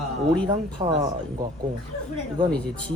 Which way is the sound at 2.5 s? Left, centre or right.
Centre.